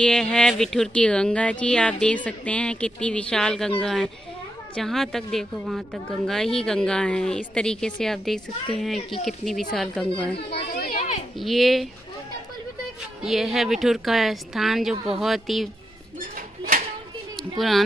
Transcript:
ये है बिठूर की गंगा जी। आप देख सकते हैं कितनी विशाल गंगा है, जहाँ तक देखो वहाँ तक गंगा ही गंगा है। इस तरीके से आप देख सकते हैं कि कितनी विशाल गंगा है। ये है बिठूर का स्थान जो बहुत ही पुराना।